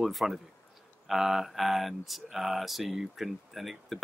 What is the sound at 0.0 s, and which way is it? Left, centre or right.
Speech, centre.